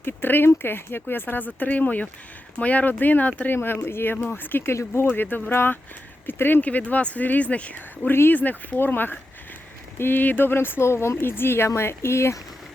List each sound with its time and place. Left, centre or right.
0.0 s speech: left
3.5 s speech: left
8.1 s speech: left